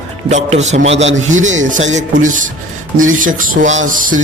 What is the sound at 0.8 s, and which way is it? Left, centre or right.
Speech, right.